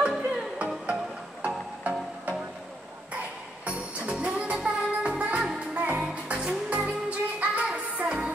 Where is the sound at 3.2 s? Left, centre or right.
Right.